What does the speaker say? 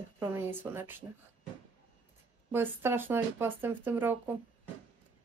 Promieni słonecznych. Bo jest straszna lipa z tym w tym roku.